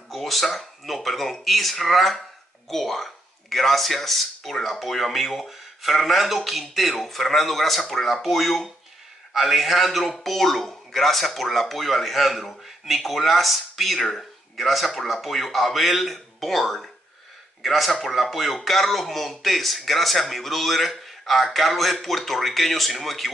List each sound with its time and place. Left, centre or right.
0.1 s speech: centre